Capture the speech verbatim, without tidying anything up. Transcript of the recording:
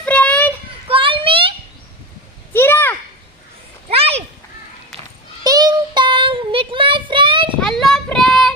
Friend, call me Chirag. Right. Ting tong, meet my friend. Hello friend.